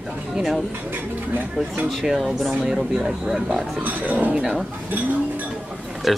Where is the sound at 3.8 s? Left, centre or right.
Right.